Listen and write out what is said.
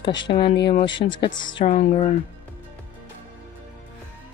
Especially when the emotions get stronger.